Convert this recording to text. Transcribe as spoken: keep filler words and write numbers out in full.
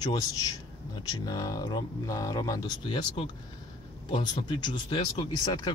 Ćosić, znači na, na roman Dostojevskog, odnosno priču Dostojevskog, i sad kako